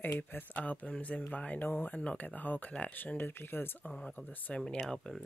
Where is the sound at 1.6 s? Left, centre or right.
Left.